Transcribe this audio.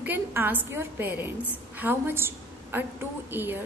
You can ask your parents how much a 2-year